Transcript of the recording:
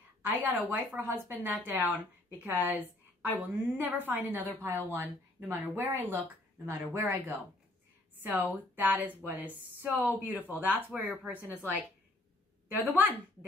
I got a wife or husband that down because I will never find another pile one, no matter where I look, no matter where I go. So that is what is so beautiful. That's where your person is like, they're the one.